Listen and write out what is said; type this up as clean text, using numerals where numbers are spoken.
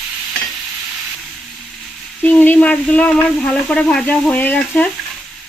চিংড়ি মাছগুলো আমার ভালো করে ভাজা হয়ে গেছে।